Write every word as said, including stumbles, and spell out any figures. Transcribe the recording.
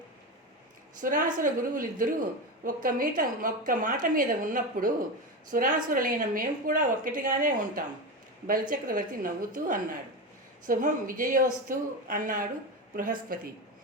సురాసుర గురువులిద్దరూ ఒక్క మీట ఒక్క మాట మీద ఉన్నప్పుడు సురాసురులైన మేం కూడా ఒక్కటిగానే ఉంటాం, బలిచక్రవర్తి నవ్వుతూ అన్నాడు. శుభం విజయోస్తు అన్నాడు బృహస్పతి.